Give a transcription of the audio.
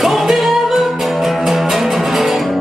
Des rêves.